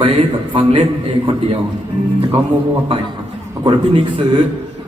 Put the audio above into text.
ไว้แบบฟังเล่นเองคนเดียว แต่ก็มั่วๆไปครับปรากฏว่าพี่นิกซื้อ